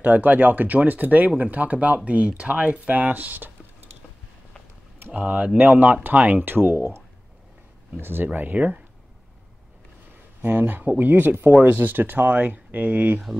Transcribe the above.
Glad y'all could join us today. We're going to talk about the Tyfast nail knot tying tool. And this is it right here. And what we use it for is to tie a